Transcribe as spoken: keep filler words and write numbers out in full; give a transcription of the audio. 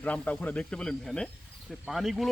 ড্রামটা ওখানে দেখতে পেলেন ভ্যানে, সে পানিগুলো।